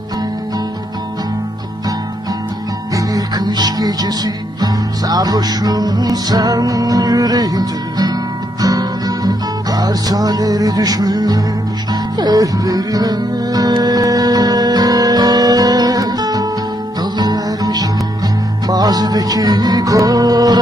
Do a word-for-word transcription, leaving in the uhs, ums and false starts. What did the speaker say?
Bir kış gecesi sarhoşum sen yüreğimde, kar taneleri düşmüş ellerime. Dalıvermişim mazideki kor.